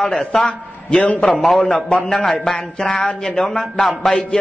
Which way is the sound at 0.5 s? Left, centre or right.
Left.